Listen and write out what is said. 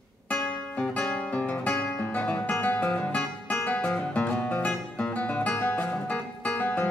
(no speech)